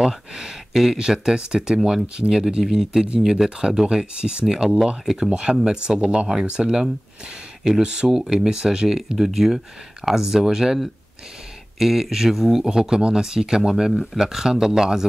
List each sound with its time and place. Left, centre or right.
0.0 s speech: centre
4.5 s speech: centre
8.1 s speech: centre
11.8 s speech: centre
12.6 s speech: centre